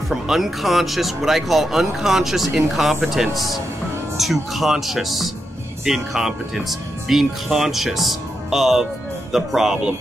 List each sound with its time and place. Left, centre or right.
0.1 s speech: centre